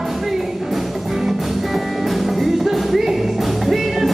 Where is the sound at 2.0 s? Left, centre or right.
Centre.